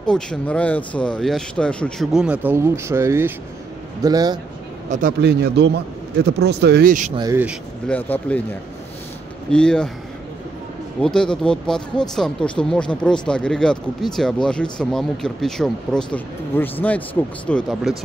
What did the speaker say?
Очень нравится. Я считаю, что чугун — это лучшая вещь для отопления дома. Это просто вечная вещь для отопления. И вот этот вот подход сам, то, что можно просто агрегат купить и обложить самому кирпичом. Просто вы же знаете, сколько стоит облицовка.